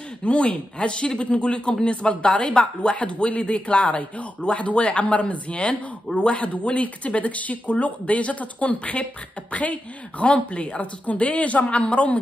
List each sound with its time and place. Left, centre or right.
0.2 s a woman's voice: left